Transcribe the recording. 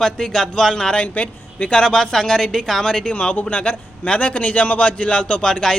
Gadwal, Narayanpet, Vikarabad, Sangareddy, Kamareddy, Mahabub Nagar, Medak, Nizamabad జిల్లాలతో పాటుగా.